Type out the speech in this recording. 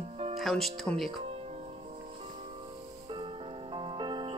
نحاول نشدهم لكم.